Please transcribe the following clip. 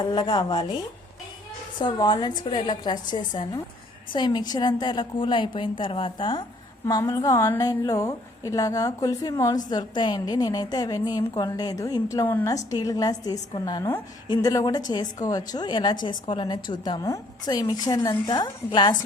చల్లగా అవ్వాలి. So walnuts కూడా ఇలా క్రష్ చేశాను. సో ఈ మిక్చర్ అంతా ఇలా కూల్ అయిపోయిన తర్వాత మామూలుగా ఆన్లైన్లో ఇలాగా కుల్ఫీ మౌల్స్ దొరుకుతాయండి. నేనైతే అవన్నీ ఏం కొనలేదు, ఇంట్లో ఉన్న స్టీల్ గ్లాస్ తీసుకున్నాను. ఇందులో కూడా చేసుకోవచ్చు. ఎలా చేసుకోవాలనేది చూద్దాము. సో ఈ మిక్చర్ అంతా గ్లాస్.